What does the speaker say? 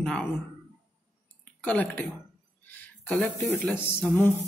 Noun. Collective. Collective એટલે સમૂહ.